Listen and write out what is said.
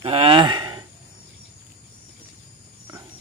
Ah.